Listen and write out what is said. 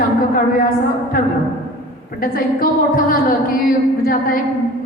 अंक काढूया असं ठरलं. पण त्याचं इतकं मोठं झालं की म्हणजे आता एक.